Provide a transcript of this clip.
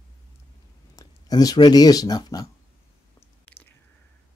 And this really is enough now.